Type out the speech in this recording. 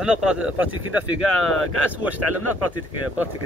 هنا pratiquينا في كاع واش تعلمنا.